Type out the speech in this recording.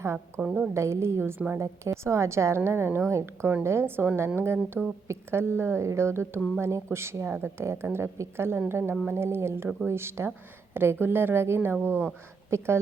ಹಾಕ್ಕೊಂಡು daily use ಮಾಡೋಕ್ಕೆ. So ಆ ಜಾರನ್ನ ನಾನು ಇಟ್ಕೊಂಡೆ. ಸೊ ನನಗಂತೂ ಪಿಕಲ್ ಇಡೋದು ತುಂಬಾ ಖುಷಿ ಆಗುತ್ತೆ. ಯಾಕಂದರೆ ಪಿಕಲ್ ಅಂದರೆ ನಮ್ಮ ಮನೇಲಿ ಎಲ್ರಿಗೂ ಇಷ್ಟ. ರೆಗ್ಯುಲರಾಗಿ ನಾವು ಪಿಕಲ್.